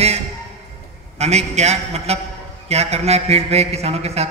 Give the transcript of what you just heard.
हमें क्या मतलब क्या करना है फील्ड पे किसानों के साथ।